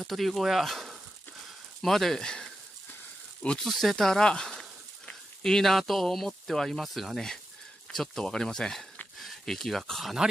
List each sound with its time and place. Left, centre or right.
0.0 s speech: centre
3.6 s speech: centre